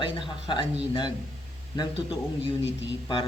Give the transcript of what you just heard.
Ay nakakaaninag ng totoong unity para.